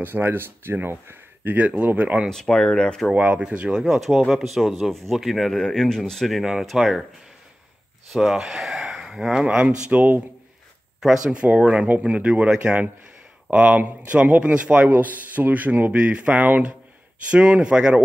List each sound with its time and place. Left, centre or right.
0.0 s speech: right
1.4 s speech: right
2.2 s speech: centre
3.2 s speech: right
3.8 s speech: centre
8.1 s speech: centre
9.8 s speech: right
11.0 s speech: centre
11.3 s speech: right